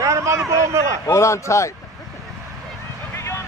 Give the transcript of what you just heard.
Hold on tight.